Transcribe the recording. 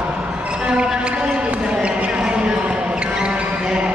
จากนั้นได้ยินแสดงการกีฬาแห่งชาติและ